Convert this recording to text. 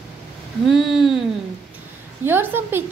Here some.